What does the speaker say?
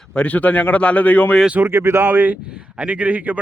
പരിശുദ്ധ ഞങ്ങളുടെ നല്ല ദൈവമേ, സ്വർഗ്ഗ പിതാവേ, അനുഗ്രഹിക്കപ്പെട്ട.